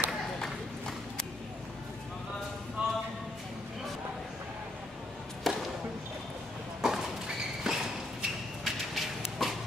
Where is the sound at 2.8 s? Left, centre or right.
Centre.